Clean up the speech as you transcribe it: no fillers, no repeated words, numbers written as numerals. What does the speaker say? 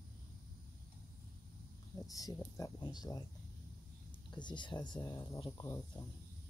Let's see what that one's like, because this has a lot of growth on.